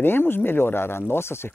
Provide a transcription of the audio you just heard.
Queremos melhorar a nossa